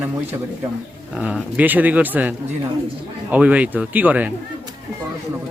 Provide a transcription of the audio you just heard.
মহিষাবাড়ি গ্রাম। বিয়ে শাদী করছেন? জি না। অবিবাহিত। কি করেন? পড়াশোনা।